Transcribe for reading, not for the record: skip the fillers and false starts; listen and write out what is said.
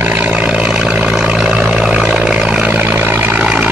(no speech)